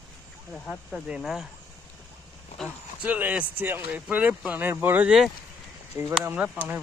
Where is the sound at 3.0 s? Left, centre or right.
Centre.